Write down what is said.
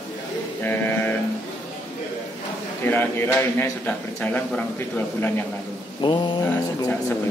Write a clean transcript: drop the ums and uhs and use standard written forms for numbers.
Dan kira-kira ini sudah berjalan kurang lebih 2 bulan yang lalu. Oh, nah, sejak sebelum.